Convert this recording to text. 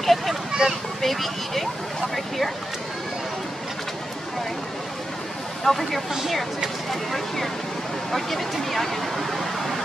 Get him the baby eating over here. Sorry. Over here from here, so just like right here. Or give it to me, I get it.